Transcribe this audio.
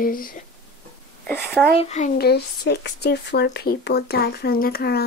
564 people died from the